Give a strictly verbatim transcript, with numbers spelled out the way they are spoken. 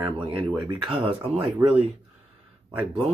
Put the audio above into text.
Rambling anyway, because I'm like really like blowing.